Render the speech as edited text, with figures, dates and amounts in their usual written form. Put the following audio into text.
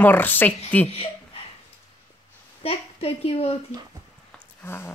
Morsetti. Tech perché voti. Ah.